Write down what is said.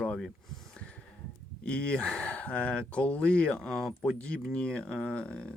І коли подібні